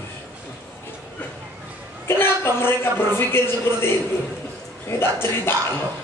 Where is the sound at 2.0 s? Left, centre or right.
Left.